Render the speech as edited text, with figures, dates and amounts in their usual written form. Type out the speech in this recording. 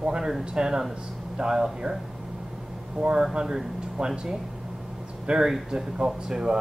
410 on this dial here. 420. It's very difficult to